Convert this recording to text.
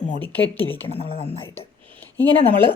മൂടി കെട്ടി വയ്ക്കണം നമ്മൾ നന്നായിട്ട്. ഇങ്ങനെ നമ്മൾ.